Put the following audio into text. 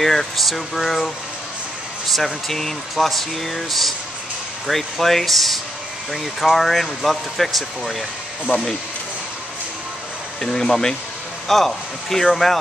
Here for Subaru for 17 plus years. Great place. Bring your car in. We'd love to fix it for you. What about me? Anything about me? Oh, and Peter O'Malley.